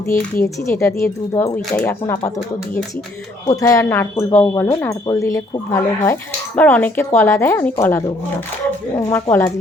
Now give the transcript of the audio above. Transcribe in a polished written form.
দিয়েই দিয়েছি, যেটা দিয়ে দুধ হয় ওইটাই এখন আপাতত দিয়েছি। কোথায় আর নারকোল পাবো বলো, নারকোল দিলে খুব ভালো হয়। আবার অনেকে কলা দেয়, আমি কলা দেবো না, আমার কলা দিলে।